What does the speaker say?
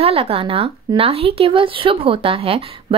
लगाना ना ही केवल शुभ होता है।